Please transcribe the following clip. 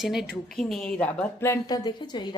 কিচেনে ঢুকিনি। এই রাবার প্ল্যান্টটা দেখেছো? এই।